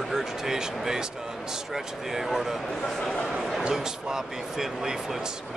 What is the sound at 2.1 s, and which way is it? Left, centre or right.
Speech, centre.